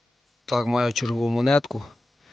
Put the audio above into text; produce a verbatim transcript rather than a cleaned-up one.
Так, маю чергову монетку.